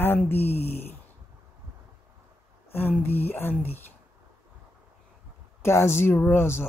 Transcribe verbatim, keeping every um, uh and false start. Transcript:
Andy. Andy, Andy. Kazi Rosa.